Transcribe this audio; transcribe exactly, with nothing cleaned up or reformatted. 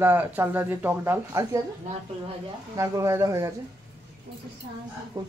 চালদা দিয়ে টক ডাল, আর কি আছে? নারকেল ভাজা, নারকেল ভাজা হয়ে গেছে।